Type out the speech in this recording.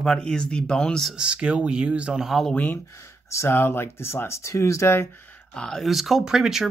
About is the Bones skill we used on Halloween. So like this last Tuesday. It was called Premature.